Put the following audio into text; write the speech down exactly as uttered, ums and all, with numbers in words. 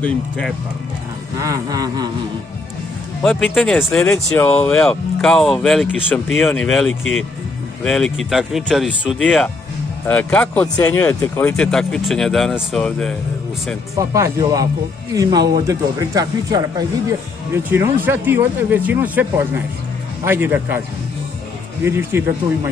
Da im tepamo. Aha, aha, aha. Moje pitanje je sledeće, ovo, evo, kao veliki šampion i veliki, veliki takmičar i sudija, e, kako ocenjujete kvalitet takmičenja danas ovde u Senti? Pa pazi ovako, ima ovde dobrih takmičara, pa vidi, većinom sad ti ovde, većinom sve poznaješ. Ajde da kažem. Vidiš ti da tu ima.